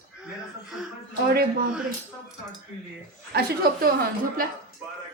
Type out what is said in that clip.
अरे बापरे, अशी झोपतो. हा, झोपला.